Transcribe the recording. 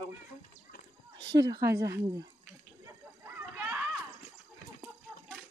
싫어 가자, 이제.